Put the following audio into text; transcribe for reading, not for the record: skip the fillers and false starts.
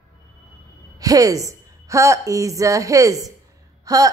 His. H is a his. H.